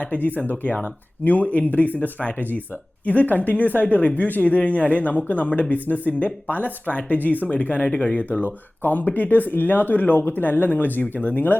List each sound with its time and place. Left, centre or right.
0.0 s speech: left